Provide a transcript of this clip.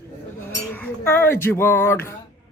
এই জীবন।